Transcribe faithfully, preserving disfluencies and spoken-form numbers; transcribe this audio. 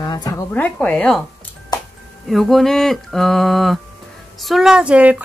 작업을 할 거예요. 요거는 어, 솔라젤.